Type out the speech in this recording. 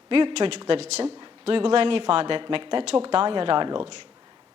Büyük çocuklar için duygularını ifade etmekte çok daha yararlı olur.